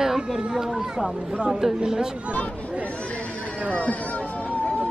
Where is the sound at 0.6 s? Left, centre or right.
Centre.